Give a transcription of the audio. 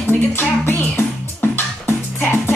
Nigga, tap in. Tap, tap.